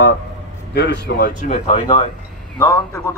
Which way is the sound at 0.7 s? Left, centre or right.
Left.